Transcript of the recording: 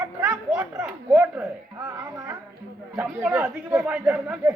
கோட்ரா. கோட்ரு. ஆமா. சம்பளம் அதிகமா வாங்கி தரதான்.